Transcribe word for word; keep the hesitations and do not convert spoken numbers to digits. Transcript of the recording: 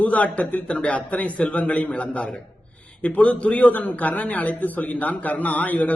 சூதாட்டத்தில் தன்னுடைய அத்தனை செல்வங்களையும் இழந்தார்கள். இப்பொழுது துரியோதனன் கர்ணனை அழைத்து சொல்கின்றான், கர்ணா, இவர்கள்